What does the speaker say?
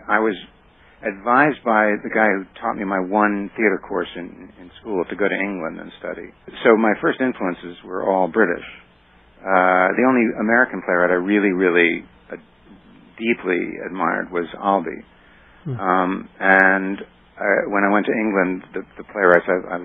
I was advised by the guy who taught me my one theater course in school to go to England and study. So my first influences were all British. The only American playwright I really, really deeply admired was Albee. And when I went to England, the playwrights I